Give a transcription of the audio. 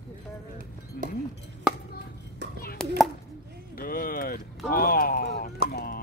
Mm-hmm. Good. Oh, come on.